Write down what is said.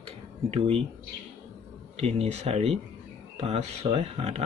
2, 3, 4, 5, 6, 7, 8।